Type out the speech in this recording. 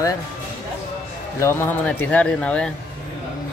Ver. Lo vamos a monetizar de una vez.